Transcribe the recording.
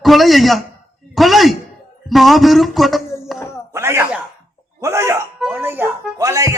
கொலை ஐயா, கொலை, மாபெரும் கொலை ஐயா. கொலையா? கொலையா? கொலையா? கொலை.